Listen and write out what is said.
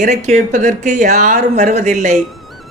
இறக்கி வைப்பதற்கு யாரும் வருவதில்லை.